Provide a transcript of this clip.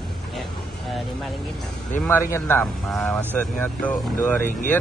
Ya, RM5 6. RM5 6. Ha, maksudnya tu RM2.